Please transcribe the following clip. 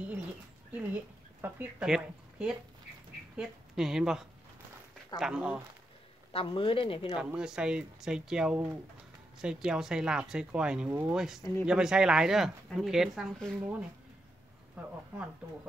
อีหลี อีหลี บักพริกตะหน่อย เผ็ด เผ็ด นี่เห็นบ่ ตำเอา ตำมือได้เนี่ยพี่น้อง ตำมือใส่แจ่ว ใส่แจ่ว ใส่ลาบ ใส่ก้อยนี่ โอ้ย อันนี้ อย่าไปใส่หลายเด้อ อันนี้ มันเผ็ด เพิ่นสั่งครึ่งโลเนี่ย ข่อยออกฮ้อนโต ข่